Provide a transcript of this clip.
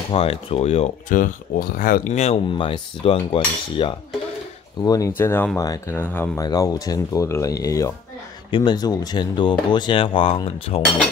块左右。就是我还有，因为我们买时段关系啊，如果你真的要买，可能还买到5000多的人也有。原本是5000多，不过现在华航很聪明。